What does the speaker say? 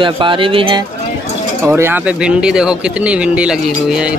व्यापारी भी हैं। और यहाँ पे भिंडी देखो कितनी भिंडी लगी हुई है।